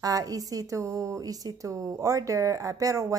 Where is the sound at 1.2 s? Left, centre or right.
Right.